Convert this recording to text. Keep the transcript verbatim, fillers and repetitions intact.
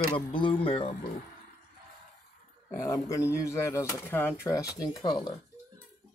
Bit of blue marabou, and I'm going to use that as a contrasting color.